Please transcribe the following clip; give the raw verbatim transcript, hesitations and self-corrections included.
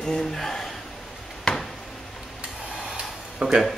In. Okay.